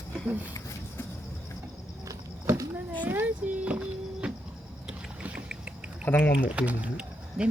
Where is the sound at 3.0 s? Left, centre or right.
Right.